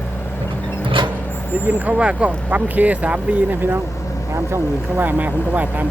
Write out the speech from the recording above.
ได้ยินเขาว่าก็ปั๊ม K3B นะพี่น้องตามช่องอื่นเขาว่ามาผมก็ว่าตาม